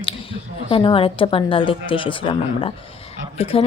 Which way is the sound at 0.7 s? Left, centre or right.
Centre.